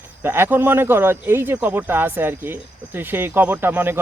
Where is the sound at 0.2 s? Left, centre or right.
Right.